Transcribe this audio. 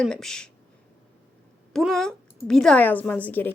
Gelmemiş. Bunu bir daha yazmanız gerekiyor.